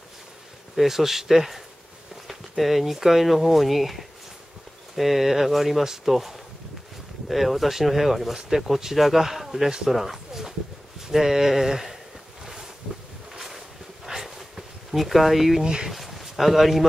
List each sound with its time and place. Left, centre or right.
0.7 s speech: centre
9.8 s pigeon: centre
11.1 s speech: centre
13.3 s boat: centre
14.0 s a sound: centre
14.9 s speech: centre
15.6 s speech: centre
15.9 s a sound: centre